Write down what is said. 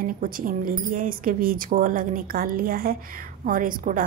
मैंने कुछ इमली लिया है, इसके बीज को अलग निकाल लिया है और इसको डाल।